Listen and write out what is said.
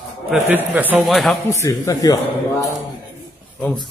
Pretendo começar o mais rápido possível. Tá aqui, ó. Vamos.